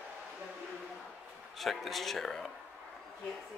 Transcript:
Check this chair out.